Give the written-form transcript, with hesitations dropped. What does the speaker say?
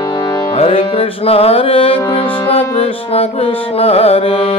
Hare Krishna Hare Krishna Krishna Krishna Hare.